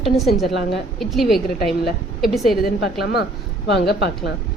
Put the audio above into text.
பட்டுன்னு செஞ்சிடலாங்க. இட்லி வேகிற டைமில் எப்படி செய்கிறதுன்னு பார்க்கலாமா? வாங்க பார்க்கலாம்.